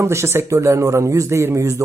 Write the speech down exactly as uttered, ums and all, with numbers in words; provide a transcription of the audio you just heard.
Dışı sektörlerin oranı yüzde yirmi, yüzde